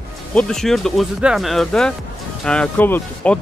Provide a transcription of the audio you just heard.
Xuddi shu yerda o'zida, ana yerda Cobalt.